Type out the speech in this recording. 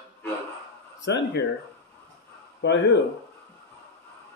Yeah. Sent here? By who?